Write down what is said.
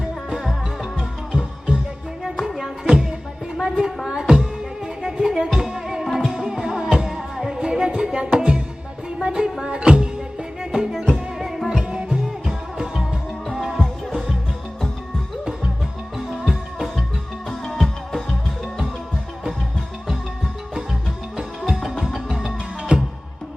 อยากกินอยากกินอยากจีบมาจีมาจีมาอยากกินอยากกินอยากกินมาจีพี่รออยากกินอยากกินอยากกินมาจีมาจีมาอยากกินอยากกินอยากกินมาจีพี่รออะไร